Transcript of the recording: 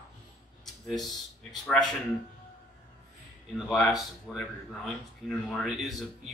This expression in the glass of whatever you're growing, Pinot Noir, is